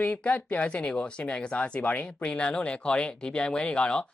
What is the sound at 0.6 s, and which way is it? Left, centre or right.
Speech, left.